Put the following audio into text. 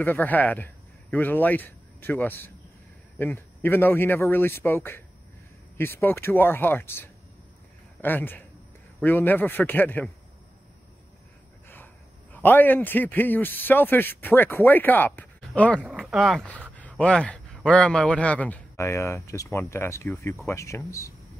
Have ever had. He was a light to us. And even though he never really spoke, he spoke to our hearts. And we will never forget him. INTP, you selfish prick, wake up! Where am I? What happened? I just wanted to ask you a few questions.